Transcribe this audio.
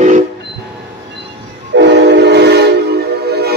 (no speech)